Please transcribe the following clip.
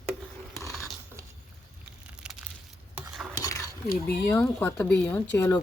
ఈ బియ్యం కొత్త బియ్యం చేలో.